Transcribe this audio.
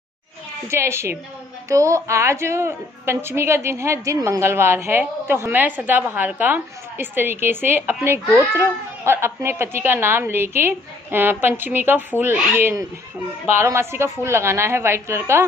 जय शिव। तो आज पंचमी का दिन है, दिन मंगलवार है, तो हमें सदाबहार का इस तरीके से अपने गोत्र और अपने पति का नाम लेके पंचमी का फूल, ये बारहमासी का फूल लगाना है वाइट कलर का।